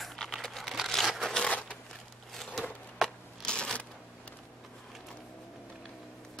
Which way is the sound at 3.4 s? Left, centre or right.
Centre.